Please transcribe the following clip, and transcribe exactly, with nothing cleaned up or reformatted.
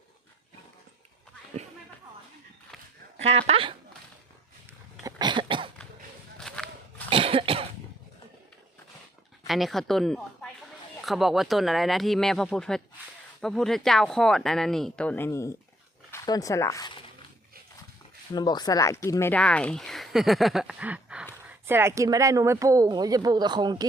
ค่ะปะ อันนี้เขาต้น เขาบอกว่าต้นอะไรนะที่แม่พระพุทธพระพุทธเจ้าคลอดอันนั้นนี่ต้นอันนี้ ต้นสละหนูบอกสละกินไม่ได้ สละกินไม่ได้หนูไม่ปลูกหนูจะปลูกแต่ของกิน